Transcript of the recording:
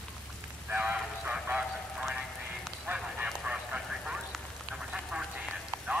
Now out of the start box and joining the slightly damp cross-country course, number 214,